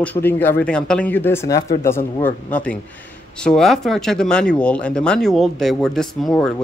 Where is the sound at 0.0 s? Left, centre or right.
Centre.